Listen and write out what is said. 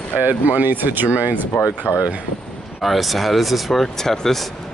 Add money to Jermaine's BarkCard. Alright, so how does this work? Tap this.